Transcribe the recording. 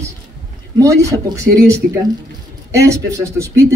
Μόλις αποξηρίστηκα, έσπευσα στο σπίτι.